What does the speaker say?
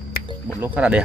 Bộ lốp khá là đẹp.